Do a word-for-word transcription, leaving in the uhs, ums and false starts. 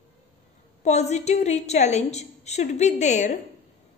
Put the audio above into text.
Positive rechallenge should be there.